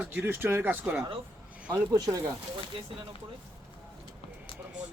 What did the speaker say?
Zero স্টোনের কাজ করা, অনলি 2500 টাকা।